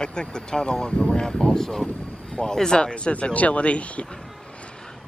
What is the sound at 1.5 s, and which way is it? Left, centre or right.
A woman's voice, centre.